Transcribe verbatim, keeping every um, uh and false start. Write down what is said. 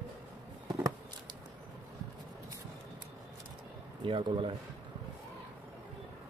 ये अल्कोहल वाला है।